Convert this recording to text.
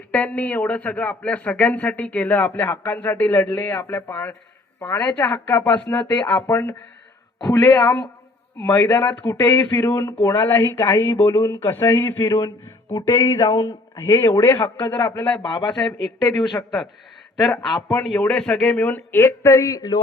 एकट्यांनी एवढं सगळं आपल्या सगळ्यांसाठी केलं, आपल्या हक्कांसाठी लढले, आपल्या पाण्याच्या हक्कापासनं ते आपण खुलेआम मैदानात कुठेही फिरून, कोणालाही काहीही बोलून, कसंही फिरून, कुठेही जाऊन, हे एवढे हक्क जर आपल्याला बाबासाहेब एकटे देऊ शकतात, तर आपण एवढे सगळे मिळून एक तरी.